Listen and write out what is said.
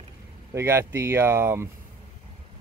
They got the